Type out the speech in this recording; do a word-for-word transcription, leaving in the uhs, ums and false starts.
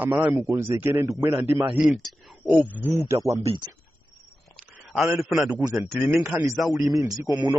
Amalawi, mukonzekere, ndikubwera ndi ma hint ovuta kwambiri amene ndifuna ndikuwuzeni. Tili ndi nkhani za ulimi mdziko muno.